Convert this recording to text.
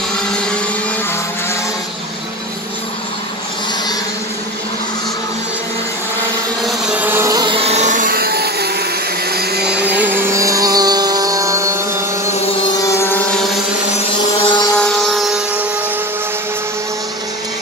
(no speech)